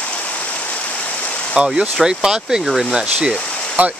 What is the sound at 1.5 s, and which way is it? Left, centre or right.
Speech, centre.